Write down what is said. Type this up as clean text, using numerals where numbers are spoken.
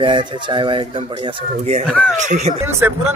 आए थे, चाय वाय एकदम बढ़िया से हो गया है, ठीक है। से पूरा।